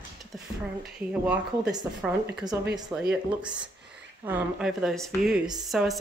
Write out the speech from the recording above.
To the front here. Well, I call this the front because obviously it looks over those views. So as